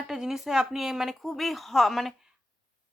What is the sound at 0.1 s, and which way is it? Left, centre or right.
A woman's voice, centre.